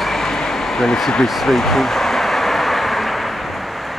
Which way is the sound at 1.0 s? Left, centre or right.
Centre.